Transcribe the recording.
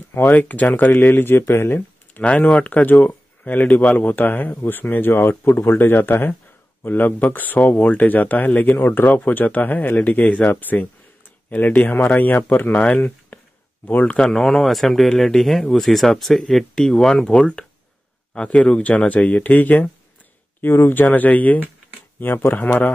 और एक जानकारी ले लीजिए पहले, 9 वाट का जो LED bulb होता है उसमें जो आउटपुट वोल्टेज आता है वो लगभग 100 वोल्टेज आता है, लेकिन वो ड्रॉप हो जाता है LED के हिसाब से। LED हमारा यहाँ पर 9 वोल्ट का 9 SMD LED है, उस हिसाब से 81 वोल्ट आके रुक जाना चाहिए, ठीक है। क्यों रुक जाना चाहिए? यहाँ पर हमारा